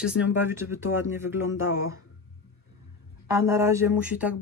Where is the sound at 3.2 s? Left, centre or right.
Centre.